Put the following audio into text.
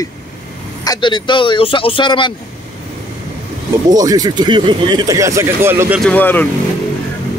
Adto dito, usa-usa raman. Mabuhag yung tuyo kung pagkita ka sa kakuha lugar si Maron.